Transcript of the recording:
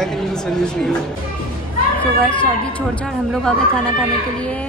तो गाइस शादी छोड़ छाड़ हम लोग आ गए खाना खाने के लिए।